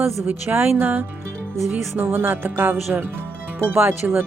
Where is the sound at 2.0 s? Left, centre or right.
Right.